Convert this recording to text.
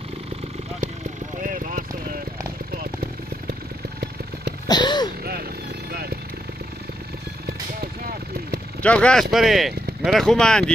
Basta, bella, bella. Ciao Gaspare, mi raccomandi.